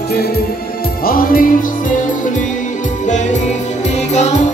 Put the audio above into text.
Tür, an ist sie liebe ich die ganze.